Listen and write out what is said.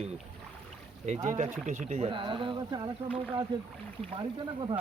এই যেটা ছুটে ছুটে যাচ্ছে। আমাদের কাছে আরেকটা নৌকা আছে, বাড়িতে না কোথায়?